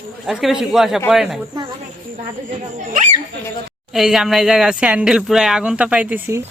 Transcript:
আজকে বেশি কুয়াশা পড়ে নাই। এই যে আমরা এই জায়গা স্যান্ডেল পুরো আগুন তাপাইতেছি।